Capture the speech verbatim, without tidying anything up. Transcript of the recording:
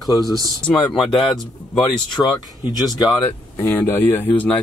Close this. This is my, my dad's buddy's truck. He just got it, and uh, yeah, he was nice.